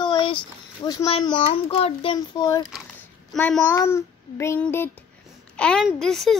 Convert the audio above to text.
Toys, which my mom got them for. My mom bringed it, and this is.